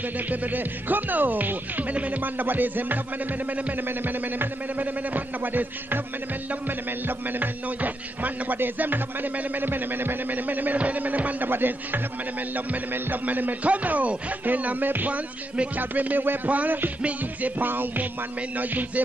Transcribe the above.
Come now. Many, many man nowadays, him love many, many, many, many, many, many, many, many, many, many, many man nowadays. Love many men, love many men, love many men, no yes. Man nowadays, them love many, many, many, many, many, many, many, many, many, many, many man nowadays. Love many men, love many men, love many men. Come now. In a me pants, me carry me weapon. Me use it on woman, me no use it.